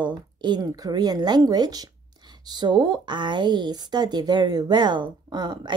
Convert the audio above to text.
In Korean language. So I study very well.